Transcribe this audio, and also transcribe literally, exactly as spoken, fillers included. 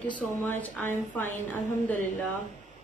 You so much. I am fine, अल्हम्दुलिल्लाह।